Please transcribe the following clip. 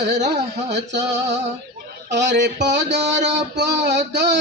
राहाचा, अरे पदर पदर.